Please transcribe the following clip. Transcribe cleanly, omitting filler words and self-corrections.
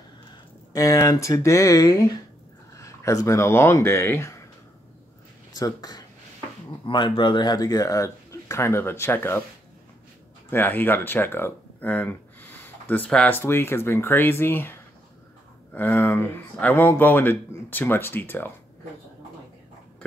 And today has been a long day. My brother had to get a kind of a checkup. Yeah, he got a checkup. And this past week has been crazy. I won't go into too much detail. Because I don't like it.